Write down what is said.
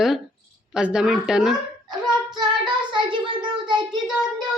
5-10 मिनिटानं. रोजचा डोसा जी बनवताय ती 2.